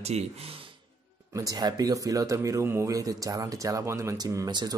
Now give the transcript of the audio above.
మంచి హ్యాపీగా ఫీల్ అవుతారు మీరు. మూవీ అయితే చాలా అంటే చాలా బాగుంది, మంచి మెసేజ్.